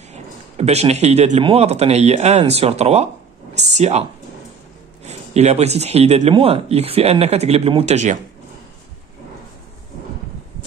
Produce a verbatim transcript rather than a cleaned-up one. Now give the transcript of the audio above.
باش نحيد هاد ال moins غتعطينا هي un sur trois C A. الا بغيتي تحيد هاد ال moins يكفي انك تقلب المتجهه.